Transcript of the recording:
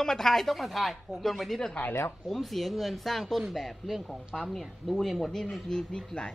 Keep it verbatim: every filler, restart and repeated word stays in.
ต้องมาถ่ายต้องมาถ่าย ผม จนวันนี้ได้ถ่ายแล้ว ผมเสียเงินสร้างต้นแบบเรื่องของปั๊มเนี่ย ดูเนี่ยหมดนี่นี่นี่หลาย